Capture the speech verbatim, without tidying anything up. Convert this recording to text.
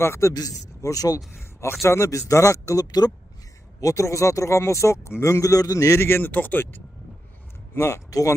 Даракты биз, ошол акчаны биз дарак кылып туруп отургуза турган болсок, мөңгүлөрдүн эригени токтойт. Мына, тууган.